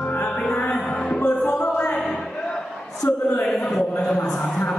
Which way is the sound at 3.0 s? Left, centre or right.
Left.